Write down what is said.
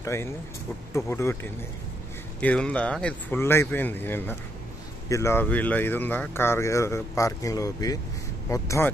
అయింది, పుట్టు పుట్టు కొట్టింది. ఇది ఉందా, ఇది ఫుల్ అయిపోయింది నిన్న. ఇలా వీళ్ళ ఇది ఉందా కార్ పార్కింగ్ లోపి మొత్తం.